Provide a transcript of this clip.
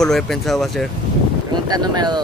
Lo he pensado hacer. Pregunta número 2.